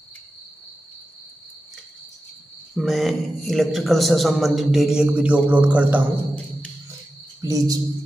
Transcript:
मैं इलेक्ट्रिकल से संबंधित डेली एक वीडियो अपलोड करता हूँ। प्लीज़।